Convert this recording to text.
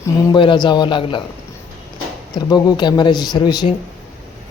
मुंबईला जावं लागलं. तर बघू कॅमेऱ्याची सर्व्हिसिंग.